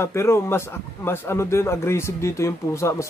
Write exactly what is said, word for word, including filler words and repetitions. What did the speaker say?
Pero mas mas ano din, aggressive dito yung pusa, mas